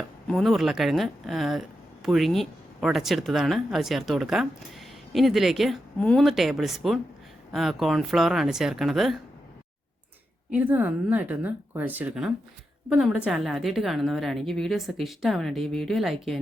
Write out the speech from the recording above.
3 ഉരുളക്കിഴങ്ങ് പുഴുങ്ങി ഉടച്ചെടുത്തതാണ്, അത് ചേർത്ത് കൊടുക്കാം. ഇനി ഇതിലേക്ക് 3 ടേബിൾ സ്പൂൺ കോൺഫ്ലവറാണ് ചേർക്കണത്. ഇത് നന്നായിട്ടൊന്ന് കുഴച്ചെടുക്കണം. അപ്പോൾ നമ്മുടെ ചാനൽ ആദ്യമായിട്ട് കാണുന്നവരാണെങ്കിൽ വീഡിയോസൊക്കെ ഇഷ്ടമാവണമെങ്കിൽ വീഡിയോ ലൈക്ക് ചെയ്യാനും.